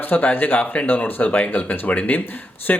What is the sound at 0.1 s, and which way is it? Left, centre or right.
Speech, left.